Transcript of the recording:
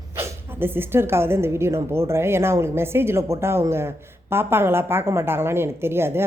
அந்த சிஸ்டருக்காக தான் இந்த வீடியோ நான் போடுறேன். ஏன்னா அவங்களுக்கு மெசேஜில் போட்டால் அவங்க பார்ப்பாங்களா பார்க்க மாட்டாங்களான்னு எனக்கு தெரியாது.